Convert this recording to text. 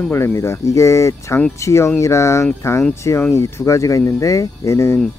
벌레입니다. 이게 장치형이랑 단치형이 두 가지가 있는데 얘는